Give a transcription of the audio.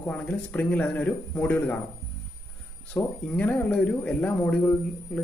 നോക്കുവാണെങ്കിൽ സ്പ്രിങ്ങിൽ അതിനൊരു മോഡ്യൂൾ കാണും. സോ ഇങ്ങനെയുള്ള ഒരു എല്ലാ മോഡ്യൂളുകളിലും.